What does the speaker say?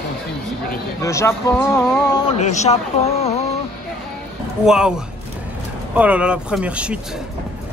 Le Japon, le Japon. Waouh. Oh là là, la première chute.